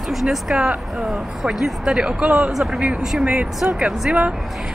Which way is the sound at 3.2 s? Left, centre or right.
Right.